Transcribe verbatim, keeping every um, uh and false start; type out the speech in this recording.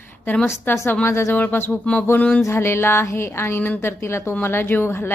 तर मस्त असा माझा जवळपास उपमा बनवून झालेला आहे आणि नंतर तिला तो मला जेवू घाला.